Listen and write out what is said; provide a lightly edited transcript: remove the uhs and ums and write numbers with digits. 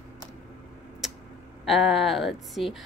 Let's see.